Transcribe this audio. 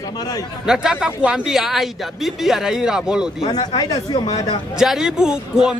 Nataka kuambia Aida, bibi ya Raila Amolo Odinga, Bana, Aida sio mada. Jaribu.